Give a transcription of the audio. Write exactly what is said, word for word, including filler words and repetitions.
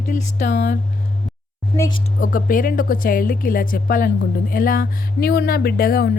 Little star. Next, ఒక parent ఒక చైల్డ్కి ఇలా చెప్పాలనుకుంటుంది. ఎలా? నీవు నా బిడ్డగా.